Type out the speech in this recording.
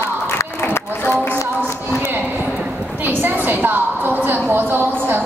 天母国中萧希月，第三水道中正国中陈。